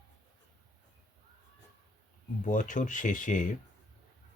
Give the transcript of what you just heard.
বছর শেষে।